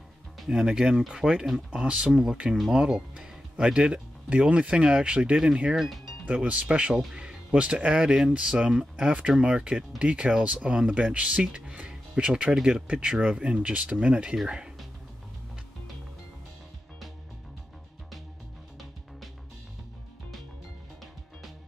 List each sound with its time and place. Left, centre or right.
0.5 s speech: centre
1.7 s speech: right
2.5 s speech: centre
2.8 s speech: centre
6.2 s speech: right